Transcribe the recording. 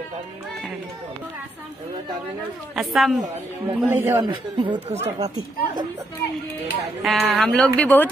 Assam। বহুত কষ্ট পাতি। हम लोग भी बहुत।